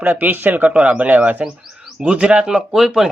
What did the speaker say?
આપણે સ્પેશિયલ કટોરા બનાવ્યા છે. ગુજરાતમાં કોઈ પણ.